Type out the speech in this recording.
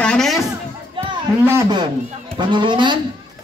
Panes. Labong. Pangilinan.